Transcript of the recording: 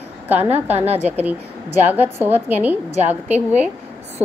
काना काना जकरी। जागत सोवत यानी जागते हुए।